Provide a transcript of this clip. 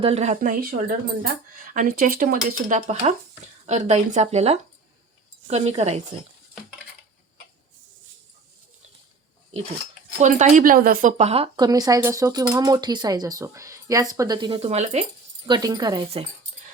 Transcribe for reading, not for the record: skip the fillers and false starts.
बदल राहत नाही. शोल्डर, मुंडा आणि चेस्टमध्ये सुद्धा पहा, अर्धा इंच आपल्याला कमी करायचं आहे. इथे कोणताही ब्लाऊज असो पहा, कमी साईज असो किंवा मोठी साईज असो, याच पद्धतीने तुम्हाला ते कटिंग करायचं आहे.